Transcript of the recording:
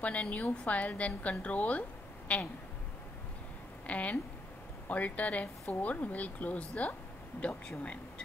Open a new file, then Control N and Alt F4 will close the document.